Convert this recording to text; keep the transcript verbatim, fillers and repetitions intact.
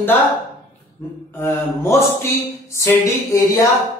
The uh, mostly shady area.